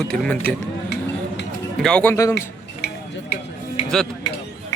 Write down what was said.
होतील म्हणते. गाव कोणतं आहे तुमचं? जत.